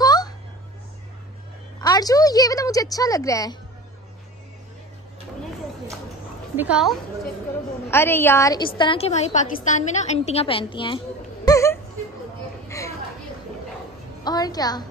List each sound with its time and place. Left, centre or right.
0.0 s a sound: centre
1.8 s a woman's voice: centre
6.5 s a woman's voice: centre
11.4 s music: centre
12.6 s chatter: centre
14.2 s a woman's voice: centre